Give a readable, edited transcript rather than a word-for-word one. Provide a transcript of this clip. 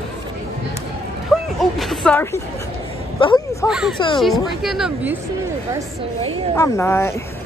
Who you, oh, sorry. But who you talking to? She's freaking abusive, I swear. I'm not.